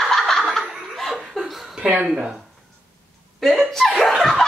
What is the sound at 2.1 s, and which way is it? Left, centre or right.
Speech, centre.